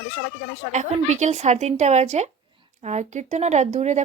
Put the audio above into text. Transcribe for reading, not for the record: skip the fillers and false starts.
সবাইকে জানাই স্বাগত। এখন বিকেল 3:30 বাজে, আর কীর্তনারা দূরে।